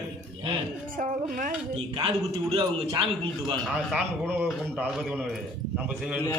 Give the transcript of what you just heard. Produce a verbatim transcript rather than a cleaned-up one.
சோகமா இருக்கு. நீ காது குத்தி விடு, அவங்க சாமி கும்பிட்டுக்குவாங்க. நான் சாமி கூட கும்பிட்டோம், அதை பற்றி ஒன்றும் கிடையாது. நம்ம செய்ய வேண்டிய.